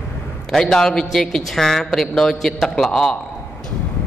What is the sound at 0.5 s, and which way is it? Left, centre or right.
A man's voice, centre.